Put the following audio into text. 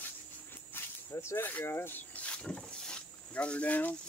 That's it, guys. Got her down.